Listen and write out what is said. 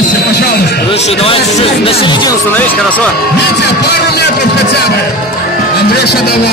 Пожалуйста. Слушай, давай чуть-чуть на середину становись, хорошо? Витя, пару метров хотя бы. Андрюша, давай.